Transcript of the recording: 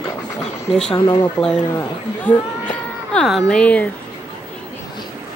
Next time no more playing. Ah, man.